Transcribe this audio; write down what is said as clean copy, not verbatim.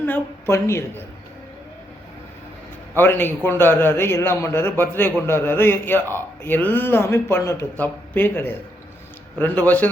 பண்ணியிருக்காரு? அவர் இன்றைக்கி கொண்டாடுறாரு, எல்லாம் பண்ணுறாரு, பர்த்டே கொண்டாடுறாரு, எல்லாமே பண்ணட்டும், தப்பே கிடையாது. 2 வருஷம்.